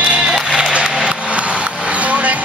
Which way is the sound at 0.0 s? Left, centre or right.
Right.